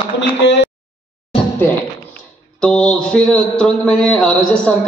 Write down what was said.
Company के सकते हैं। तो फिर तुरंत मैंने रजत सर।